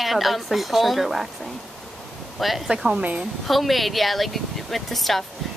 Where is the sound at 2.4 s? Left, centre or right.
Centre.